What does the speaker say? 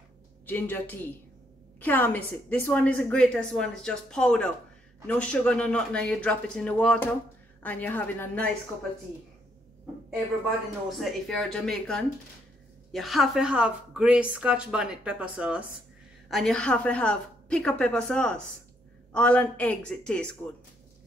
Ginger tea. Can't miss it. This one is the greatest one. It's just powder. No sugar, no nothing. And you drop it in the water and you're having a nice cup of tea. Everybody knows that if you're a Jamaican, you have to have Grace Scotch Bonnet pepper sauce and you have to have Pickapeppa sauce. All on eggs, it tastes good.